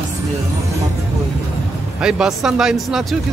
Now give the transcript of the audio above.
Basmıyorum, otomatik koyuyor. Hayır, bassan da aynısını atıyor ki.